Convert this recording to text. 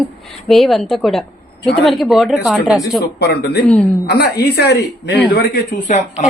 Wave అంతా కూడా with మనకి border contrast. Super ఉంటుంది అన్న. ఈ శారీ మేము ఇదివరకే చూసాం.